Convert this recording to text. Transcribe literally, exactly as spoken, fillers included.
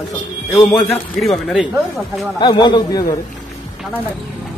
এই মোবাইল ছাড়া থাকিরি পাবে না রে। হ্যাঁ, মোবাইল দিয়ে ধরে। না না।